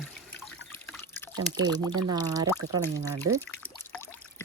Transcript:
നമുക്ക് ഇതിന്റെ നാരൊക്കെ കളഞ്ഞങ്ങാണ്ട്.